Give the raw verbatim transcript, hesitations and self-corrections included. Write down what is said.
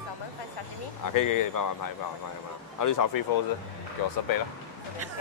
小门翻沙西米。啊，可以可以可以，帮我安排，帮我安排，帮我安排。啊，绿草 free flow 是，给我十杯了。